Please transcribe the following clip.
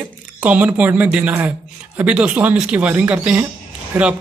Common point में देना है। अभी दोस्तों हम इसकी वायरिंग करते हैं, फिर आप।